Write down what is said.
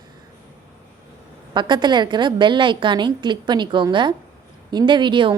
பக்கத்தில் இருக்கிற பெல் ஐக்கானையும் கிளிக் பண்ணிக்கோங்க. இந்த வீடியோ.